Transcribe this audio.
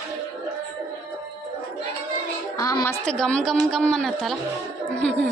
ಹಾಂ, ಮಸ್ತ್ gum gum gum ಅನ್ನತ್ತಲ್ಲ.